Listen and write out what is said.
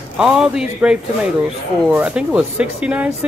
All these grape tomatoes for, I think it was 69 cents.